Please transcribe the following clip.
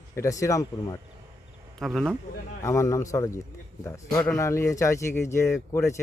এটা শ্রীরামপুর মাঠ। আপনার নাম? আমার নাম সরজিৎ দাস। ঘটনা নিয়ে চাইছি কি যে করেছে।